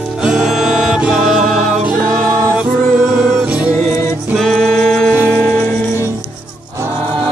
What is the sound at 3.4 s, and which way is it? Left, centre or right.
Music, centre.